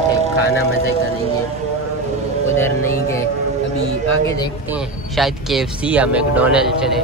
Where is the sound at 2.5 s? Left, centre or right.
Centre.